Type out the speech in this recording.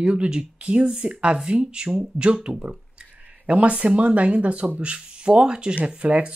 De 15 a 21 de outubro. É uma semana ainda sob os fortes reflexos.